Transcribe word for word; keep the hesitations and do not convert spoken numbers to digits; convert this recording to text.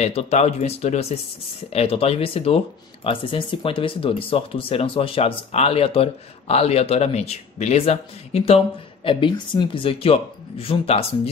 É, total de vencedores vai ser, é, total de vencedor vai ser cento e cinquenta vencedores. Sortudos serão sorteados aleatório, aleatoriamente, beleza? Então é bem simples aqui, ó, juntar são